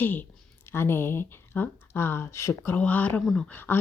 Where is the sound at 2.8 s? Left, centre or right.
Left.